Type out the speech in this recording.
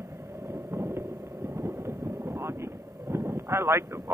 Foggy. I like the